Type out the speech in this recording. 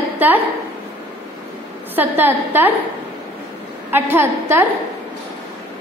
70, 77, 78।